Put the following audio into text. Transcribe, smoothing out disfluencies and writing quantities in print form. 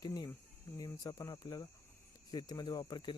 की नीमचा पण आपल्याला शेतीमध्ये वापर केला.